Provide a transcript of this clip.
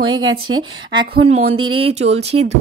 হয়ে গেছে, এখন মন্দিরে চলছে।